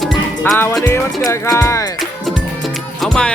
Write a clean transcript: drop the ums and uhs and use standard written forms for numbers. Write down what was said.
วันนี้วันเกิดใคร เอาใหม่